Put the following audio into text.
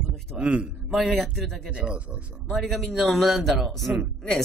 の人は。周りがやってるだけで。そうそうそう。周りがみんな、なんだろう、ね。